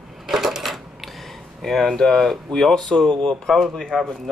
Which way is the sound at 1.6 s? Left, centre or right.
Centre.